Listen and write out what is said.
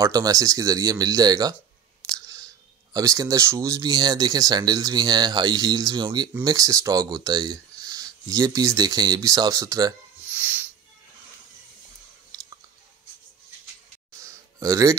Auto message के ज़रिए मिल जाएगा। अब इसके अंदर शूज़ भी हैं, देखें सैंडल्स भी हैं, हाई हील्स भी होंगी, मिक्स स्टॉक होता है ये। ये पीस देखें, ये भी साफ़ सुथरा है। रेट।